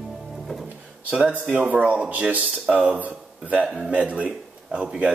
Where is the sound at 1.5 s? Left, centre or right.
Right.